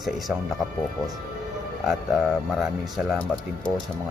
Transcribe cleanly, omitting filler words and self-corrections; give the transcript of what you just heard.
Sa isang nakapokus. At maraming salamat din po sa mga